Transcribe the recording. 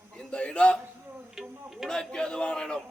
இந்த இடம் உனக்கு எதுவான இடம்.